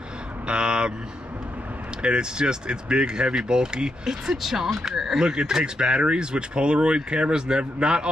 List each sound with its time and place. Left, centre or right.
0.5 s vehicle: centre
2.0 s speech: centre